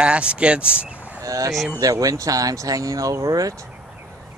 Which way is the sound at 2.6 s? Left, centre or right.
Right.